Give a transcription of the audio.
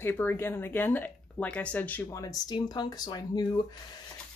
Paper again and again. Like I said, she wanted steampunk, so I knew